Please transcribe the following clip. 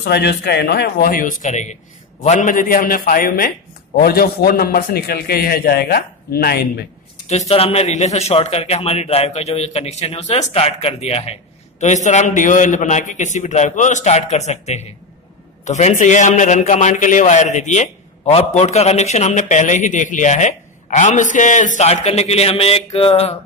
दूसरा जो इसका एनओ है वह यूज करेंगे। 1 में दे दिया हमने 5 में, और जो 4 नंबर से निकल के यह जाएगा 9 में। तो इस तरह हमने रिले से शॉर्ट करके हमारी ड्राइव का जो कनेक्शन है उसे स्टार्ट कर दिया है। तो इस तरह हम DOL बना के किसी भी ड्राइव को स्टार्ट कर सकते हैं। तो फ्रेंड्स ये हमने रन कमांड के लिए वायर दे दिए और पोर्ट का कनेक्शन हमने पहले ही देख लिया है। हम इसके स्टार्ट करने के लिए हमें एक